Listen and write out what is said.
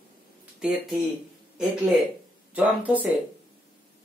તેથી, એટલે જો આમ થશે.